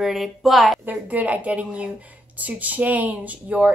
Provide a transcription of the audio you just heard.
But they're good at getting you to change your